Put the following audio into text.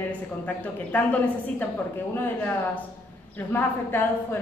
Ese contacto que tanto necesitan, porque uno de los más afectados fue